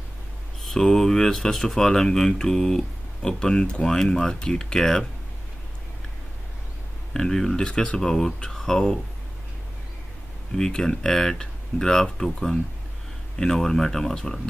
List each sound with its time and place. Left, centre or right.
0.6 s speech: centre
7.2 s speech: centre
10.6 s speech: centre